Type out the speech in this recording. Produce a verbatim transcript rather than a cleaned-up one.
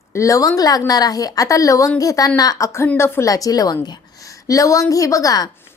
लवंग लागणार आहे. आता लवंग घेताना अखंड फुलाची लवंग घ्या. लवंग ही बघा.